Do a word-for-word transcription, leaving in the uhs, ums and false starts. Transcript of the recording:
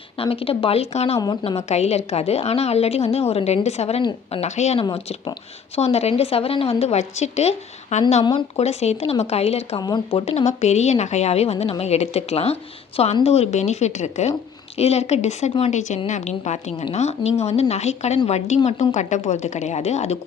நம்மக்கிட்ட பல்கான அமௌண்ட் நம்ம கையில் இருக்காது. ஆனால் ஆல்ரெடி வந்து ஒரு ரெண்டு சவரன் நகையாக நம்ம வச்சுருப்போம். ஸோ அந்த ரெண்டு சவரனை வந்து வச்சுட்டு அந்த அமௌண்ட் கூட சேர்த்து நம்ம கையில் இருக்க அமௌண்ட் போட்டு நம்ம பெரிய நகையாகவே வந்து நம்ம எடுத்துக்கலாம். ஸோ அந்த ஒரு பெனிஃபிட் இருக்குது. இதில் இருக்க டிஸ்அட்வான்டேஜ் என்ன அப்படின்னு பார்த்தீங்கன்னா, நீங்கள் வந்து நகைக்கடன் வட்டி மட்டும் கட்ட போகிறது கிடையாது. அது.